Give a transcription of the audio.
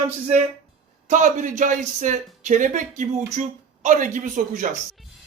Size. Tabiri caizse kelebek gibi uçup arı gibi sokacağız.